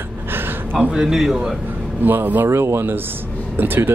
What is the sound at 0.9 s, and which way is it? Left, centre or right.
Speech, centre.